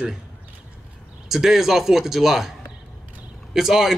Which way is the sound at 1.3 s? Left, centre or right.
Centre.